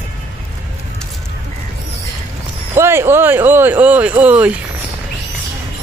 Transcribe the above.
Oi, oi, oi, oi, oi.